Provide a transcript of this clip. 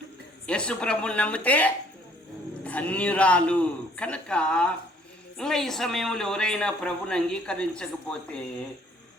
యేసు ప్రభుని నమ్మితే ధన్యురాలు. కనుక ఇంకా ఈ సమయంలో ఎవరైనా ప్రభుని అంగీకరించకపోతే.